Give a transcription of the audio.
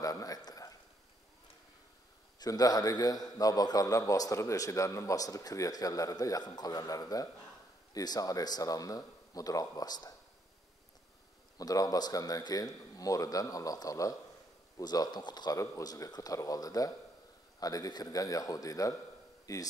Aytdilar. Shunda haligi nobakorlar bostirib, eshiklarini bostirib kirayotganlarida, yaqin qolganlarida Iso alayhissalomni mudroq bosdi. Mudroq bosgandan keyin mo'ridan Alloh taolo u zotni qutqarib o'ziga ko'tarib oldida, haligi kirgan yahudiylar.